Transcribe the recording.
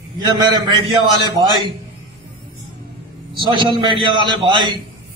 ये मेरे मीडिया वाले भाई, सोशल मीडिया वाले भाई।